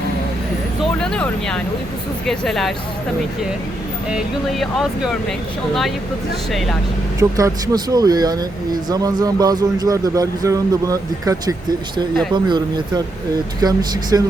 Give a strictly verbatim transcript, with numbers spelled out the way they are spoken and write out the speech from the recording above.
E, zorlanıyorum yani. Uykusuz geceler tabii ki. E, Luna'yı az görmek, onlar yıpratıcı şeyler. Çok tartışması oluyor yani zaman zaman bazı oyuncular da, Bergüzar Hanım da buna dikkat çekti. İşte yapamıyorum yeter, e, tükenmişlik sendromu.